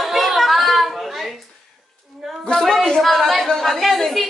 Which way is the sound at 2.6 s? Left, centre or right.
Centre.